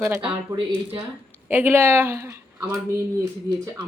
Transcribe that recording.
তারপরে এইটা এগুলো আমার মেয়ে নিয়ে এসে দিয়েছে।